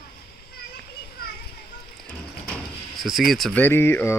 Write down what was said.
So see, it's a very